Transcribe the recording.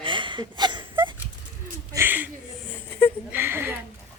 Alam ko yan.